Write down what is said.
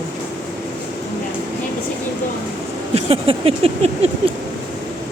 ให้ไปเช็คอินก่อน.